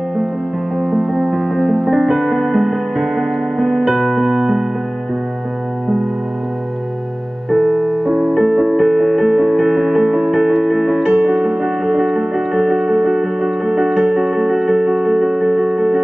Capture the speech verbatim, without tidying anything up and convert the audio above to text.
(no speech)